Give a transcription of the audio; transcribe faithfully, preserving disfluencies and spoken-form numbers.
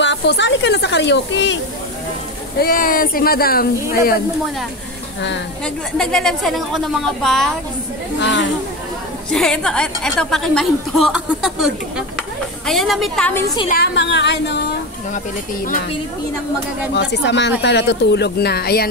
Gwapo. Sali ka na sa karaoke. Ayan, si Madam. Ayan. Ilabad mo muna. Ah. Nag naglalamsa lang ako ng mga bags. Ah. Ito, ito pakimain po. Ayan, namit namin sila, mga ano, Mga Pilipina. mga Pilipinang magaganda. Oh, si Samantha natutulog na. Ayan.